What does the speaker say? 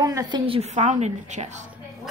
Them the things you found in the chest.